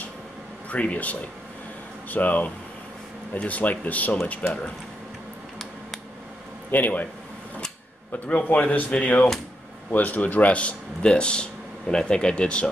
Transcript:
previously. So I just like this so much better. Anyway, but the real point of this video was to address this, and I think I did so.